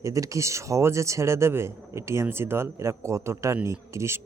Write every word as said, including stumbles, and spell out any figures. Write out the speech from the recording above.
এদের কি সহজে ছেড়ে দেবে এই টিএমসি দল? এরা কতটা নিকৃষ্ট।